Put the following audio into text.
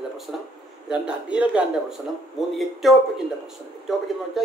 പ്രശ്നം, 2 അഡ്രീനൽ ഗ്ലാൻഡിൻ്റെ പ്രശ്നം, 3 എക്ടോപിക്കിൻ്റെ പ്രശ്നം. എക്ടോപിക് എന്ന് വെച്ചാൽ